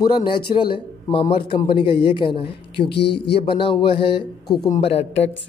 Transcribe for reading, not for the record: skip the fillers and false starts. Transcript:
पूरा नेचुरल है, Mamaearth company का ये कहना है, क्योंकि ये बना हुआ है कुकुम्बर एक्सट्रैक्ट।